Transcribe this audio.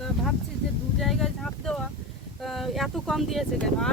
ভাবছি যে দু জায়গায় ঝাঁপ দেওয়া এত কম দিয়েছে কেন?